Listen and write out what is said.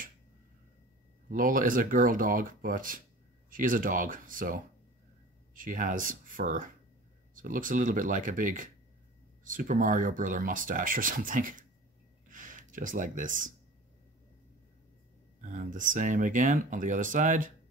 Lola is a girl dog, but she is a dog, so she has fur. So it looks a little bit like a big Super Mario Brother mustache or something. Just like this. And the same again on the other side.